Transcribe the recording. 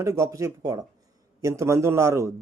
అంటే గొప్ప చెప్పుకోవడం. ఇంతమంది ఉన్నారు.